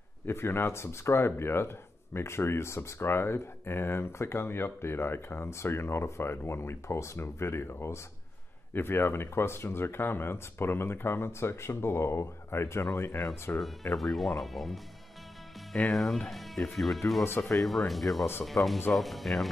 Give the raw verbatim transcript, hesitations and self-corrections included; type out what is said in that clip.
If you're not subscribed yet, make sure you subscribe and click on the update icon so you're notified when we post new videos. If you have any questions or comments, put them in the comment section below. I generally answer every one of them. And if you would do us a favor and give us a thumbs up and